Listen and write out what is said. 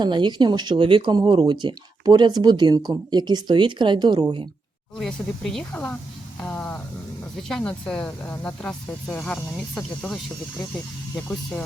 На їхньому з чоловіком городі, поряд з будинком, який стоїть край дороги. Коли я сюди приїхала, звичайно, це на трасі це гарне місце для того, щоб відкрити якусь.